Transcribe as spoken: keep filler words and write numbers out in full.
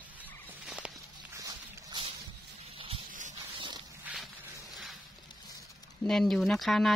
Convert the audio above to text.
แน่นอยู่นะคะน่า